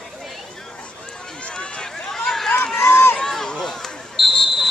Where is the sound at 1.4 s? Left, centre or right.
Centre.